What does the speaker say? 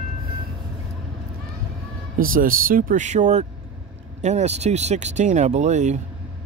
This is a super short NS216, I believe.